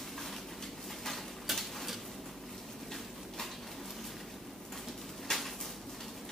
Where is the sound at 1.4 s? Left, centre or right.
Centre.